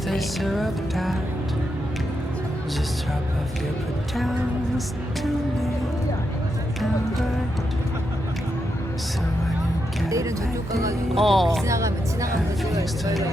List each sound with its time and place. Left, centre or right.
0.1 s music: centre
10.1 s speech: right
11.1 s music: centre
11.6 s speech: right